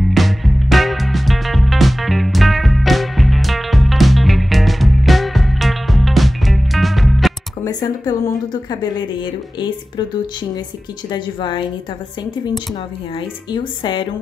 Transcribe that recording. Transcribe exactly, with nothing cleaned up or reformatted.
Começando pelo mundo do cabeleireiro, esse produtinho, esse kit da Divine, tava cento e vinte e nove reais e o sérum.